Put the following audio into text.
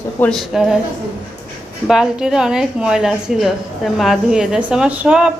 পরিষ্কার হয়। বালতির অনেক ময়লা ছিল, তাই মা ধুয়ে দিয়েছে। আমার সব।